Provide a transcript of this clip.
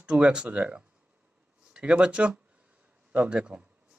2x हो जाएगा। ठीक है बच्चों, तो अब देखो।